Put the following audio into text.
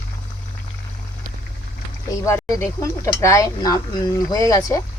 এইবারে দেখুন এটা প্রায় হয়ে গেছে।